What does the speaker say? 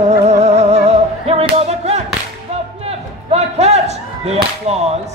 Here we go, the crack, the flip, the catch, the applause.